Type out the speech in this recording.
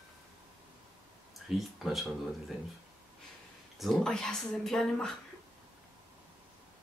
Riecht man schon so den Senf. So? Oh, ich hasse Senf. Ja, ne, mach.